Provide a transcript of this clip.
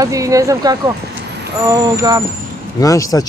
I ne znam kako ovoga. Znaš šta.